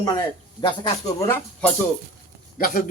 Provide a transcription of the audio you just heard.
মানে গাছে কাজ করবো না, হয়তো গাছের।